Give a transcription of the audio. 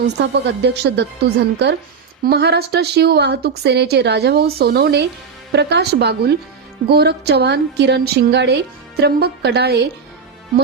संस्थापक अध्यक्ष दत्तू झनकर, महाराष्ट्र शिव वाहतूक सेनेचे राजाभाऊ सोनवणे, प्रकाश बागुल, गोरख चव्हाण, किरण शिंगाडे, त्र्यंबक कडाळे.